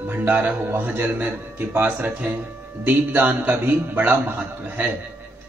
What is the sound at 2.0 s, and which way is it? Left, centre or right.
A man's voice, right.